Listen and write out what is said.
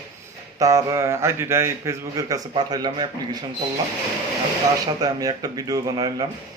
তার আইডিটাই ফেসবুকের কাছে পাঠাইলাম, অ্যাপ্লিকেশন করলাম, আর তার সাথে আমি একটা ভিডিও বানাইলাম।